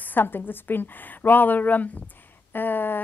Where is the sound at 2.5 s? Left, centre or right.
Left.